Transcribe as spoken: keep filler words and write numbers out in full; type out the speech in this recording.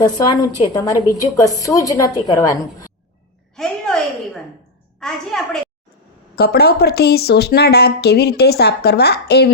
ઘસવાનું છે, તમારે બીજું કશું જ નથી કરવાનું. હેલો એવરીવન, આજે આપણે કપડા ઉપરથી સોસના ડાઘ કેવી રીતે સાફ કરવા એ.